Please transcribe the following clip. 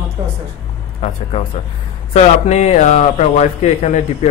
কাউসার। আচ্ছা, কাউসার স্যার, আপনি আপনার ওয়াইফকে এখানে ডিপিআর।